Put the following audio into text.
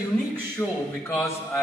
Unique show because